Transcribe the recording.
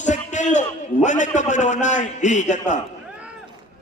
సెకండ్లు వెనకబడి ఉన్నాయి ఈ జత.